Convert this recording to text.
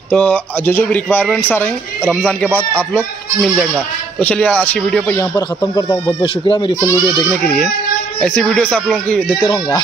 तो जो जो भी रिक्वायरमेंट्स आ रहे हैं रमज़ान के बाद आप लोग मिल जाएगा। तो चलिए आज की वीडियो पर यहाँ पर ख़त्म करता हूँ। बहुत बहुत शुक्रिया मेरी फुल वीडियो देखने के लिए। ऐसी वीडियोस आप लोगों की देते रहूँगा।